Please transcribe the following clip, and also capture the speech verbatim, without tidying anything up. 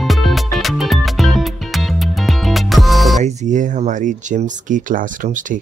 तो गाइज़ ये है हमारी जिम्स की क्लासरूम्स, ठीक।